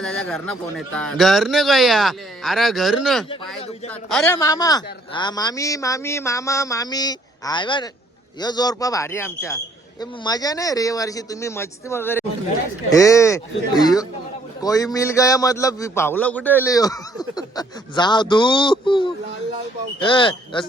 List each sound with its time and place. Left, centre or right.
0.0 s a man's voice: centre